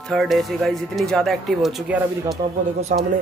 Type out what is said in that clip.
Third AC guys इतनी ज़्यादा active हो चुकी है यार। अभी दिखाता हूँ आपको, देखो सामने।